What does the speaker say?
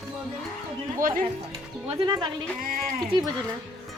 বোঝে বোঝে না পাগলি, কিছুই বোঝে না।